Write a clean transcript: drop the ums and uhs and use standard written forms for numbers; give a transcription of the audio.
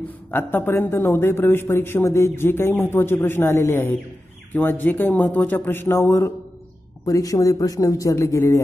आत्तापर्यंत नवोदय प्रवेश परीक्षेमध्ये जे काही महत्त्वाचे प्रश्न आलेले आहेत किंवा जे काही महत्त्वाच्या प्रश्नावर परीक्षेमध्ये प्रश्न विचारले गेलेले.